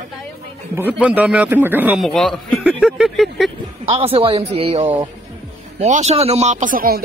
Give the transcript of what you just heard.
Bakit ba ang dami natin magkakamukha? Ah, kasi YMCA, oo. Mukha siyang ano, mapa sa.